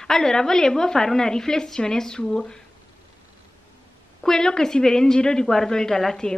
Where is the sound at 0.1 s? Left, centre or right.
Centre.